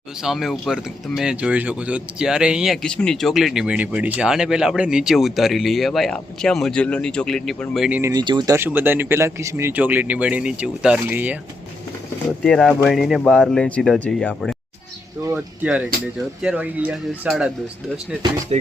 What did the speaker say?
તો સામે ઉપર તમે જોઈ શકો છો, અત્યારે અહીંયા કિસ્મની ચોકલેટની બરણી પડી છે. આને પહેલાં આપણે નીચે ઉતારી લઈએ ભાઈ. આ પછી આ મજલોની ચોકલેટની પણ બરણીને નીચે ઉતારશું. બધાની પહેલાં કિસ્મની ચોકલેટની બરણી નીચે ઉતારી લઈએ. તો અત્યારે આ બરણીને બહાર લઈને સીધા જઈએ આપણે. તો અત્યારે એટલે જો અત્યારે વાગી ગયા છે 10:30, 10:30 થઈ.